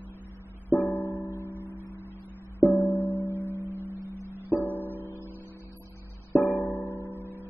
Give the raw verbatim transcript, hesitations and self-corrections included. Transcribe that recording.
(no speech)